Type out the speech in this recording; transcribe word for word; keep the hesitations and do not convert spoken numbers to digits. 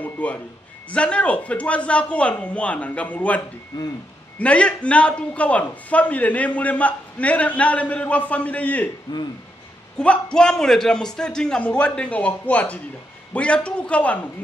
Mu ddwaliro Zanero, ffe twazaako wano omwana nga mulwadde, Mm. naye n'atuuka wano famire n'emulema, n'ere- n'alemererwa famire ye, Mm. kuba twamuleetera mu state nga mulwadde, nga wakwatirira. Bwe yatuuka wano.